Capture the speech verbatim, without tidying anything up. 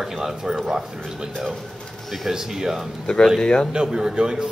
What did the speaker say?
Parking lot and throwing a rock through his window because he um The red neon? like, No, we were going.